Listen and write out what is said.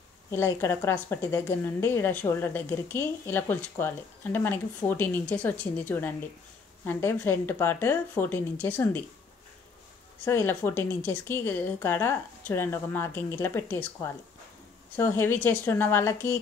ఇలా ఇక్కడ క్రాస్ పట్టి దగ్గర నుండి ఇలా షోల్డర్ దగ్గరికి ఇలా కొలుచుకోవాలి. అంటే మనకి 14 ఇంచెస్ వచ్చింది చూడండి. అంటే front part 14 inches ఉంది. సో ఇలా 14 ఇంచెస్కి కాడ చూడండి ఒక మార్కింగ్ ఇట్లా పెట్టేసుకోవాలి. So heavy chest ఉన్న వాళ్ళకి